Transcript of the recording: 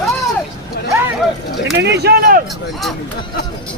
2 నిమిషాలు.